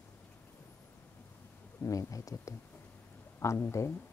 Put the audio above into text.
មានអីទៀតទេអន់ទេ។